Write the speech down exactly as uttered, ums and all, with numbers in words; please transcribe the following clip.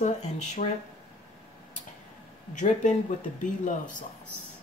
And shrimp dripping with the B-Love sauce.